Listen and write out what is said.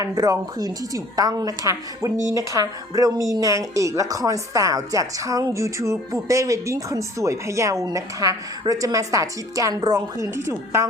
รองพื้นที่ถูกต้องนะคะ วันนี้นะคะ เรามีนางเอกละครสาวจากช่อง YouTube ปูเป้เวดดิ้งคนสวยพะเยานะคะ เราจะมาสาธิตการรองพื้นที่ถูกต้อง